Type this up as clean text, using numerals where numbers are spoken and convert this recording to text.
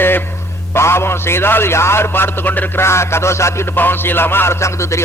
பாவம் செய்தால் யார் பார்த்து கொண்டிருக்கிறா? கதவை சாத்திட்டு பாவம் செய்யலாமா? அரசாங்கத்துக்கு தெரியும்.